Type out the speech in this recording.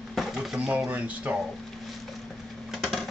With the motor installed.